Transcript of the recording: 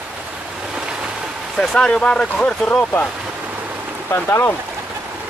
Cesario va a recoger su ropa, su pantalón.